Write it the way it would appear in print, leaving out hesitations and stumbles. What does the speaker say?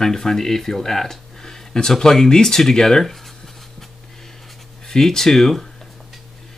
Trying to find the A field at. And so plugging these two together, phi 2